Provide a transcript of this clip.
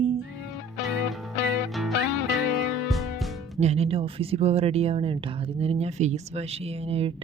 ഞാൻ എന്റെ ഓഫീസിൽ പോകാൻ റെഡിയാവണം കേട്ടോ. ആദ്യം തന്നെ ഞാൻ ഫേസ് വാഷ് ചെയ്യാനായിട്ട്.